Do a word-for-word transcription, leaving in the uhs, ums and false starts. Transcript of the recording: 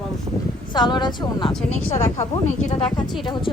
সালোয়ার আছে, ওড়না আছে। নেক্সটটা দেখাবো। নেক্সট যেটা দেখাচ্ছি, এটা হচ্ছে।